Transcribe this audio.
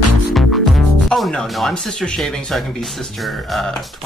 Oh no, I'm sister shaving so I can be sister.